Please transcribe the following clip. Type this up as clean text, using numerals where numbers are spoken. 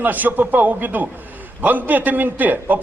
Що попав у біду. Бандити, мінти.